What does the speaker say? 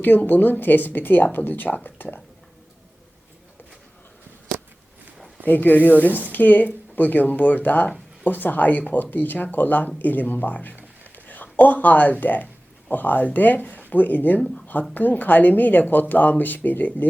Bugün bunun tespiti yapılacaktı. Ve görüyoruz ki bugün burada o sahayı kodlayacak olan ilim var. O halde bu ilim Hakk'ın kalemiyle kodlanmış bir ilim.